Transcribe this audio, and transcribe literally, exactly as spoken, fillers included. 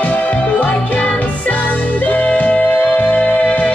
Why can't Sunday?